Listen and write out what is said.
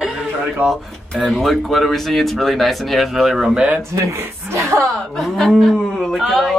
We're gonna try to call, and look, what do we see? It's really nice in here. It's really romantic. Stop. Ooh, look at all.